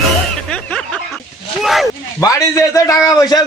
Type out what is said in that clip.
বাড়ি যেতে টাকা পয়সা।